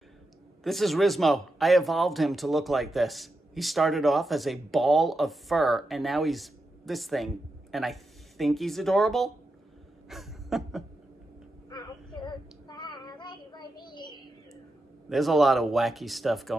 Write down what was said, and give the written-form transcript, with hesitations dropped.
This is Rizmo. I evolved him to look like this. He started off as a ball of fur, and now he's this thing, and I think he's adorable. There's a lot of wacky stuff going